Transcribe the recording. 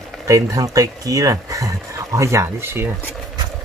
Tên thằng cây ký là ôi giả đi xíu.